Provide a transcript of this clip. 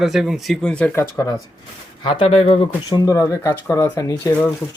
আছে এবং সিকোয়েন্সের কাজ করা আছে। হাতাটা এভাবে খুব সুন্দর হবে কাজ করা আছে, নিচে এভাবে খুব।